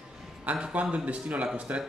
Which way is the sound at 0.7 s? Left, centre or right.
Right.